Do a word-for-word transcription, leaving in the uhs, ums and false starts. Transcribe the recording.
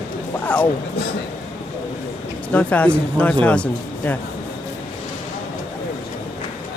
Wow. Nine thousand, nine thousand, yeah.